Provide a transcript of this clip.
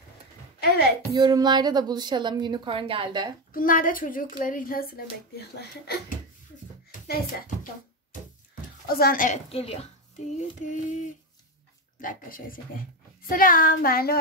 Evet. Yorumlarda da buluşalım. Unicorn geldi. Bunlar da çocuklarıyla sıra bekliyorlar. Neyse. Tamam. O zaman evet geliyor. Bir dakika şöyle çekeyim. Selam, ben.